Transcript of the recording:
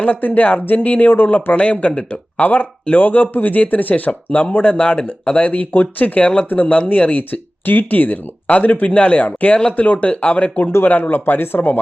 കേരളത്തിന്റെ അർജന്റീനയോടുള്ള പ്രണയം കണ്ടിട്ട് അവർ ലോകകപ്പ് വിജയത്തിന് ശേഷം നമ്മുടെ നാടിന്, അതായത് ഈ കൊച്ചു കേരളത്തിന് നന്ദി അറിയിച്ച് ട്വീറ്റ് ചെയ്തിരുന്നു. അതിനു പിന്നാലെയാണ് കേരളത്തിലോട്ട് അവരെ കൊണ്ടുവരാനുള്ള പരിശ്രമം.